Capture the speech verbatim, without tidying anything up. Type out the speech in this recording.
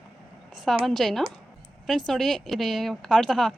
ಸಾವನ್ ಜೈನ. Friends ನೋಡಿ, ಇಲ್ಲಿ card ಸಹ.